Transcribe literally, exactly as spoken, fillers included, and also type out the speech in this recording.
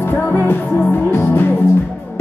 Tobie chcę zniszczyć.